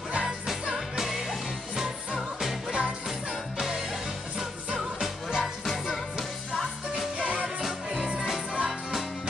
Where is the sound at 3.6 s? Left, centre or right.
Centre.